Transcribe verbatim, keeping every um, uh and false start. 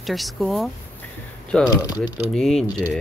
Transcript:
After school? 자, 그랬더니 이제.